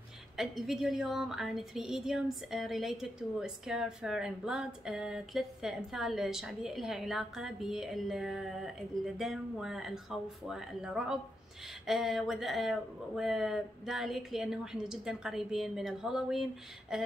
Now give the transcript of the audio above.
الفيديو اليوم عن 3 idioms related to scare, fear and blood. ثلاث أمثال شعبية لها علاقة بالدم والخوف والرعب، وذلك لأنه إحنا جدا قريبين من الهالوين.